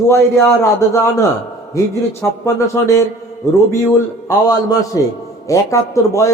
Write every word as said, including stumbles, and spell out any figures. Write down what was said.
জুয়াইরিয়া রাদিয়াল্লাহু আনহা হিজরি ছাপ্পান্ন সনের রবিউল আওয়াল মাসে একাত্তর বয়স।